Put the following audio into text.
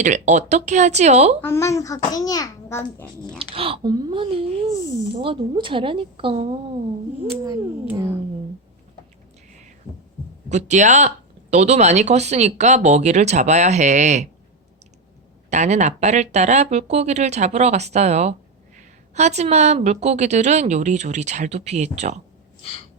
를 어떻게 하지요? 엄마는 걱정이야, 안 걱정이야? 엄마는 너가 너무 잘하니까. 꾸띠야, 너도 많이 컸으니까 먹이를 잡아야 해. 나는 아빠를 따라 물고기를 잡으러 갔어요. 하지만 물고기들은 요리조리 잘도 피했죠.